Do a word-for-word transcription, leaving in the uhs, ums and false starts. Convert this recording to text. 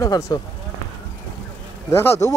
পারছো? দেখা তো।